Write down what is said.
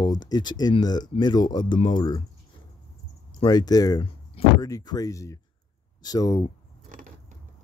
It's in the middle of the motor right there. Pretty crazy. So.